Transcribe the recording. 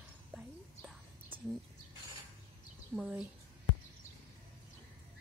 7, 8, 9, 10.